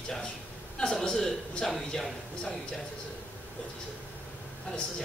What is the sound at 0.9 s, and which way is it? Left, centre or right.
A man's voice, centre.